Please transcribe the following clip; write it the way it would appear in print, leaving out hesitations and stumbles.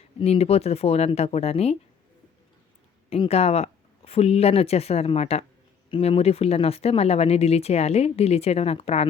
నిండిపోతుంది ఫోన్ అంతా కూడాని. ఇంకా ఫుల్ అని వచ్చేస్తుంది అనమాట. మెమొరీ ఫుల్ అని వస్తే మళ్ళీ అవన్నీ డిలీట్ చేయాలి. డిలీట్ చేయడం నాకు ప్రాణం.